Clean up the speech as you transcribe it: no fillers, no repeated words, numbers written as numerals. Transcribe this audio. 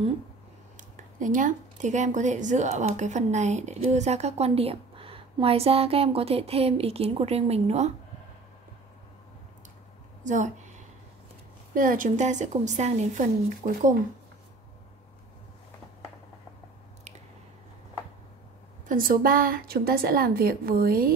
Đấy nhá. Thì các em có thể dựa vào cái phần này để đưa ra các quan điểm. Ngoài ra các em có thể thêm ý kiến của riêng mình nữa. Rồi. Bây giờ chúng ta sẽ cùng sang đến phần cuối cùng. Phần số 3, chúng ta sẽ làm việc với